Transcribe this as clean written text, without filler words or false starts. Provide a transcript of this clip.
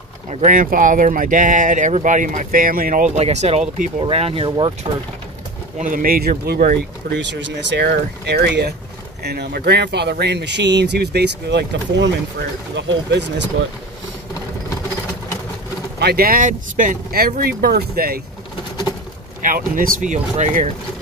My grandfather, my dad, everybody in my family, and all, like I said, all the people around here worked for one of the major blueberry producers in this area. And my grandfather ran machines. He was basically like the foreman for the whole business. But my dad spent every birthday out in this field right here.